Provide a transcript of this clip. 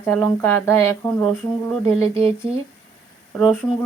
কাঁচা লঙ্কা, আদা। এখন রসুনগুলো ঢেলে দিয়েছি। রসুনগুলো।